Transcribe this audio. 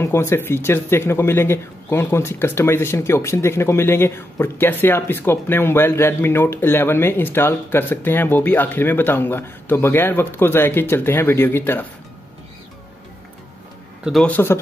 कौन से फीचर्स देखने को मिलेंगे, कौन कौन सी कस्टमाइजेशन के ऑप्शन देखने को मिलेंगे और कैसे आप इसको अपने mobile Redmi Note 11 में इंस्टॉल कर सकते हैं, वो भी आखिर में बताऊंगा। तो बगैर वक्त को ज़ाया किए चलते हैं वीडियो की तरफ। तो दोस्तों, सबसे